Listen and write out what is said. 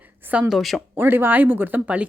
சந்தோஷம், உன்னுடைய வாய் முகூர்த்தம் பலி.